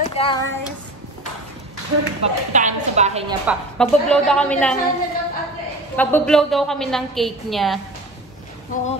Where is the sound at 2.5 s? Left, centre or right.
Centre.